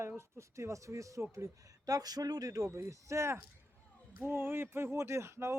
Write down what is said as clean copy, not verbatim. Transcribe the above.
Розпустила свої соплі. Так що, люди добрі, це були пригоди на.